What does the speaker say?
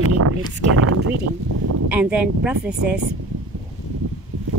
Let's carry on reading. And then prophecies.